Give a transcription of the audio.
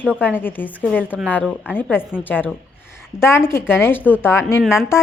లోకానికి తీసుకువెళ్తున్నారు అని ప్రశ్నించారు. దానికి గణేష్ దూత, నిన్నంతా